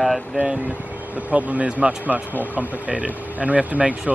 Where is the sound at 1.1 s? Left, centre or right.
Right.